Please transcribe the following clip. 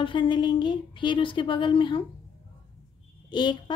फंदे लेंगे। फिर उसके बगल में हम एक।